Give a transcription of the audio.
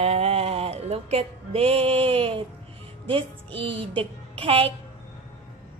Look at this. This is the cake.